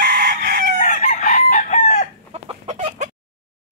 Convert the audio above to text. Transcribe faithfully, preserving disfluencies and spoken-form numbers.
(no speech)